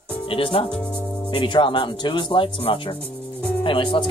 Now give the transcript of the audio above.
It is not. Maybe Trial Mountain 2 is lights? I'm not sure. Anyways, let's